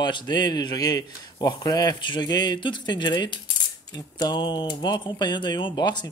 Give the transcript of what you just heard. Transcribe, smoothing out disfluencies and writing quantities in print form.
Dele, joguei Warcraft, joguei tudo que tem direito. Então vão acompanhando aí o unboxing.